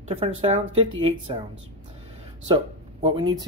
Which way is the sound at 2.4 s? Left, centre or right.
Centre.